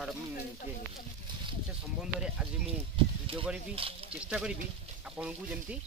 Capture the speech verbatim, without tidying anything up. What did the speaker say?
ତିଆରି କରିବି। ସେ ସମ୍ବନ୍ଧରେ ଆଜି ମୁଁ ଭିଡ଼ିଓ କରିବି, ଚେଷ୍ଟା କରିବି ଆପଣଙ୍କୁ ଯେମିତି।